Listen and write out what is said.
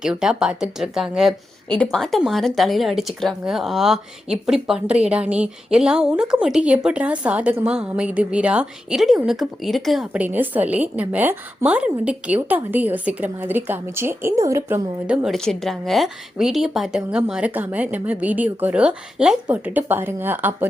கியூட்டா பார்த்துட்டு இருக்காங்க. இது பார்த்த மாறன் தலையில அடிச்சுக்கிறாங்க. ஆ, இப்படி பண்றியடா நீ, எல்லாம் உனக்கு மட்டும் எப்படிடா சாதகமா அமையுது வீரா, இருடி உனக்கு இருக்கு அப்படின்னு சொல்லி நம்ம மாறன் வந்து கியூட்டா வந்து யோசிக்கிற மாதிரி காமிச்சு இந்த ஒரு ப்ரொமோ வந்து முடிச்சிடுறாங்க. வீடியோ பார்த்தவங்க மறக்காம நம்ம வீடியோக்கு ஒரு லைக் போட்டுட்டு பாருங்க. அப்போ.